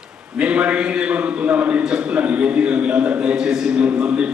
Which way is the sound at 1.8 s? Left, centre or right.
Centre.